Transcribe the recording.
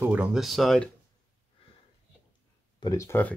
Forward on this side, but it's perfect.